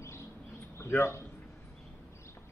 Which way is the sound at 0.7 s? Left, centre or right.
Left.